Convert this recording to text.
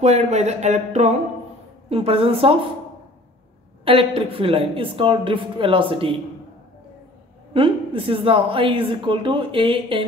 Acquired by the electron in presence of electric field line is called drift velocity. This is the I is equal to A.